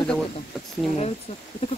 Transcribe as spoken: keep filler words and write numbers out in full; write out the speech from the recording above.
Вот отсниму. Это как